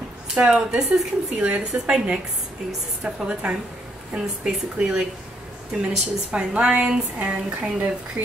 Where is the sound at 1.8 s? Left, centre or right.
Centre.